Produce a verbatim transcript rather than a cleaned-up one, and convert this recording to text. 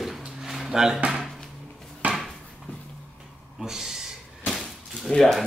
Vale. Uy. Mira.